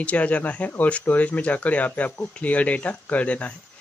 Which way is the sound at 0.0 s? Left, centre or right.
Left.